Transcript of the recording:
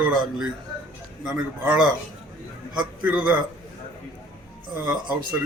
ಅವರಾಗಲಿ, ನನಗೆ ಬಹಳ ಹತ್ತಿರದ ಅವ್ರು ಸರಿ.